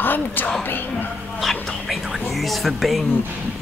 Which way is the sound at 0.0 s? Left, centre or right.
Left.